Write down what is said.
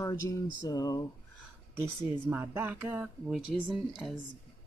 Charging, so this is my backup, which isn't as